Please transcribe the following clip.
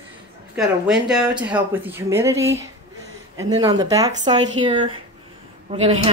We've got a window to help with the humidity. And then on the back side here, we're gonna